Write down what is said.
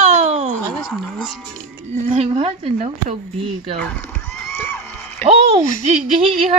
Why is his nose big? Like, why is the nose so big though? Oh, did he eat her?